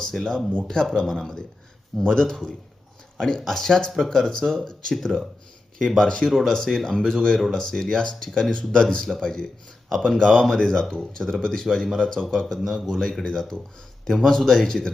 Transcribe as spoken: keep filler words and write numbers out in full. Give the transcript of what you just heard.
समस्येला मोठ्या प्रमाणामध्ये मदत होईल. आणि अशाच प्रकारचं चित्र हे बार्शी रोड असेल, अंबेजोगाई रोड असेल, या ठिकाणीसुद्धा दिसलं पाहिजे. आपण गावामध्ये जातो, छत्रपती शिवाजी महाराज चौकाकडनं गोलाईकडे जातो, तेव्हासुद्धा हे चित्र.